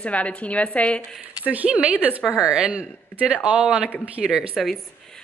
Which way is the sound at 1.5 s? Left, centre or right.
Right.